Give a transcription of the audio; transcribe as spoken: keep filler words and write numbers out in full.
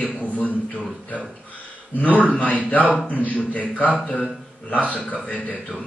Cuvântul tău. Nu-l mai dau în judecată, lasă că vede Dumnezeu.